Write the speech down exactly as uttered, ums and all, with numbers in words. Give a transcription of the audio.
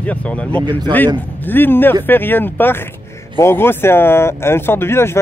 Dire, c'est en allemand. Lindner Ferienpark. Bon, en gros, c'est un, une sorte de village.